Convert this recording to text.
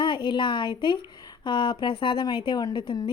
ఇలా అయితే ప్రసాదం అయితే వండుతుంది.